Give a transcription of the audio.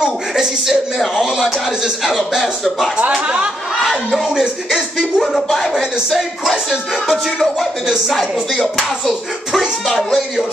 And she said, man, all I got is this alabaster box. I know this. It's people in the Bible had the same questions, but you know what? The disciples, the apostles, preached by radio.